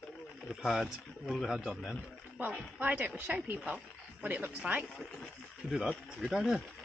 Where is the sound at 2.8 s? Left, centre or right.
Right.